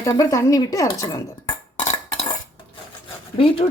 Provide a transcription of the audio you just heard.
Tumbler தண்ணி விட்டு அரைச்சின்னு வந்தேன். பீட்ரூட்.